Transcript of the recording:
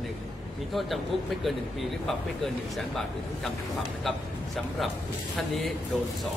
1มีโทษจำคุกไม่เกิน1ปีหรือปรับไม่เกิน 100,000 บาทหรือทั้งจำทั้งปรับนะครับสำหรับท่านนี้โดน